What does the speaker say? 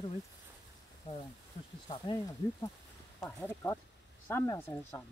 Du ikke. Du skal slappe af og hygge dig og have det godt sammen med os alle sammen.